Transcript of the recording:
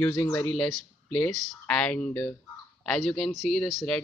Using very less place. And as you can see, this red